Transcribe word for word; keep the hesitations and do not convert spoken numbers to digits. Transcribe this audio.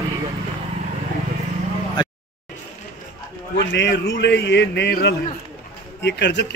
वो नेरुल है, ये नेरल है, ये कर्जत।